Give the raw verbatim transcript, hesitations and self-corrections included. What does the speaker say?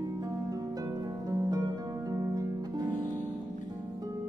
(no speech)